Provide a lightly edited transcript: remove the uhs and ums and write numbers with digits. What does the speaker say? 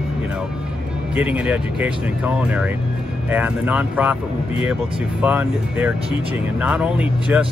You know, getting an education in culinary, and the nonprofit will be able to fund their teaching, and not only just